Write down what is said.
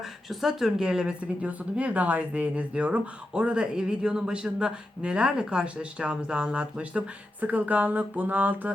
Şu Satürn gerilemesi videosunu bir daha izleyiniz diyorum. Orada videonun başında nelerle karşılaşacağımızı anlatmıştım. Sıkılganlık, bunaltı,